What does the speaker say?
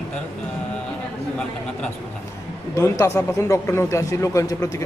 नंतर बालकांना त्रास सुरू झाला. 2 तासापासून डॉक्टर नव्हते अशी लोकांची प्रतिक्रिया.